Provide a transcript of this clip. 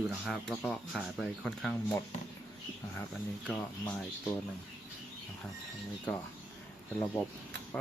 อยู่นะครับ แล้วก็ขายไปค่อนข้างหมด นะครับ อันนี้ก็มาอีกตัวหนึ่ง นะครับ อันนี้ก็เป็นระบบ